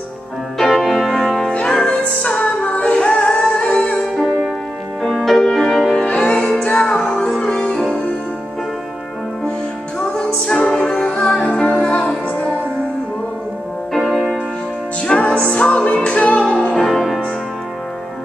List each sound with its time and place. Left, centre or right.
0.6 s music: centre
1.5 s music: left
5.0 s music: centre
6.0 s music: left
6.3 s music: centre
7.3 s music: left
9.9 s music: left
10.4 s music: centre; by 12.5 s left
13.9 s music: centre
15.0 s music: left
16.7 s music: centre